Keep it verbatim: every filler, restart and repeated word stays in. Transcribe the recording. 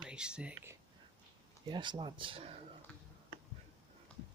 That is sick. Yes, lads.